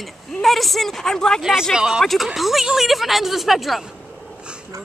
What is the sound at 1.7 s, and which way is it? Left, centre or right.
Speech, centre.